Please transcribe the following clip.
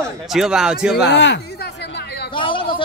Chưa vào, chưa vào.